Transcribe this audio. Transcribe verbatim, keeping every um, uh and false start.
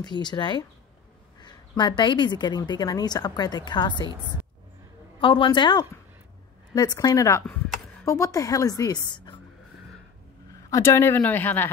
For you today. My babies are getting big and I need to upgrade their car seats. Old ones out. Let's clean it up. But what the hell is this? I don't even know how that happened.